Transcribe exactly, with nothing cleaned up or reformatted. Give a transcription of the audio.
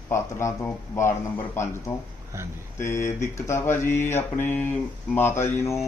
پاتڑاں توں، وارڈ نمبر پنج توں۔ ہاں جی۔ تے دقتاں بھاجی اپنی ماتا جی نوں۔